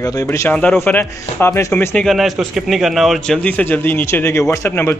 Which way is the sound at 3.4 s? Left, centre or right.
Centre.